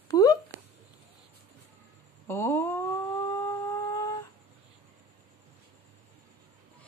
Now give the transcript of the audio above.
Bu. Oh.